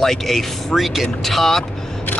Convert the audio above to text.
Like a freaking top.